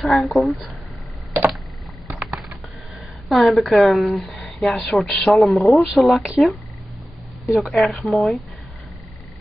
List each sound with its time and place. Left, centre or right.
0.0 s speech: centre
3.3 s speech: centre